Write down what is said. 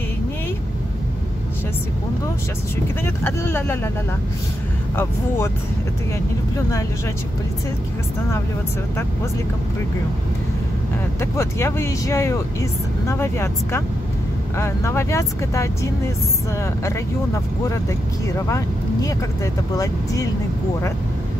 Сейчас, секунду. Сейчас еще киданет. А-ла-ла-ла-ла-ла. Вот. Это я не люблю на лежачих полицейских останавливаться. Вот так козликом прыгаю. Так вот, я выезжаю из Нововятска. Нововятск — это один из районов города Кирова. Некогда это был отдельный город.